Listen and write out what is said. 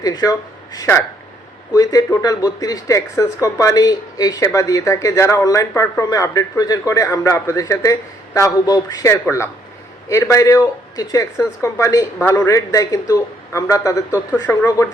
360। কুয়েতে total 32টি exchange company এই সেবা দিয়ে থাকে, যারা অনলাইন প্ল্যাটফর্মে আপডেট প্রচার করে। আমরা আপনাদের সাথে তা হুবহু শেয়ার করলাম। এর বাইরেও কিছু এক্সচেঞ্জ কোম্পানি ভালো রেট দেয়, কিন্তু আমরা তাদের তথ্য সংগ্রহ করতে।